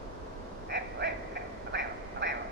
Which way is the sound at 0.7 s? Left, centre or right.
Right.